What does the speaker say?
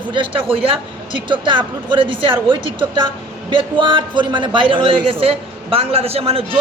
ফুটেজটা কইরা টিকটকটা আপলোড করে দিছে, আর ওই টিকটকটা ব্যাকওয়ার্ড পরিমাণে ভাইরাল হয়ে গেছে বাংলাদেশে। মানে।